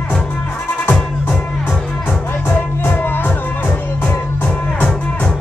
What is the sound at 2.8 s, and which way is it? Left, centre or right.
Music, left.